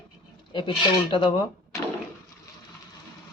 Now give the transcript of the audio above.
এ পিঠটা উল্টে দেবো।